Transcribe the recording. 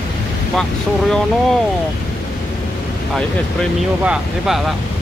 Pak Suryono. Hiace Premio, Pak. Ini Pak, tak.